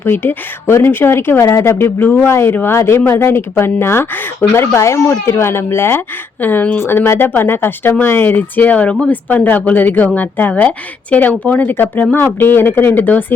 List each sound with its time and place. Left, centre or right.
0.0 s speech: left
5.2 s speech: left
6.4 s speech: left
6.7 s speech: left
9.3 s speech: left
12.1 s speech: left